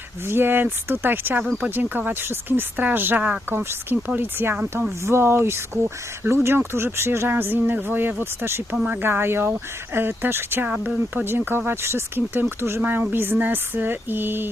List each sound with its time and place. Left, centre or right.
0.3 s speech: right
3.5 s speech: right
5.0 s speech: right
10.7 s speech: right